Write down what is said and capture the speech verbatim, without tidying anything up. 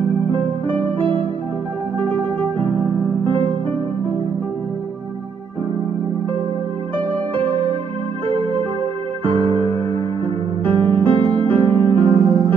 (no speech)